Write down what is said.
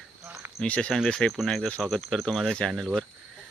मी शशांक देसाई पुन्हा एकदा स्वागत करतो माझ्या चॅनलवर.